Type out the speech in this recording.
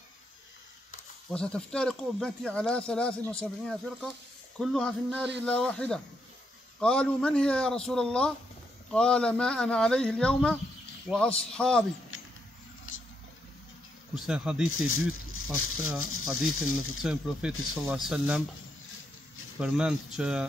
وستفترق أمتي على 73 فرقة كلها في النار إلا واحدة. قالوا: من هي يا رسول الله؟ قال: ما أنا عليه اليوم وأصحابي. Kurse hadithi i dytë është hadithi në të cilin profeti sallallahu alaihi wasallam përmend që.